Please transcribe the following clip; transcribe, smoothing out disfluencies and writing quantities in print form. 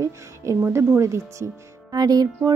এর মধ্যে ভরে দিচ্ছি। আর এরপর।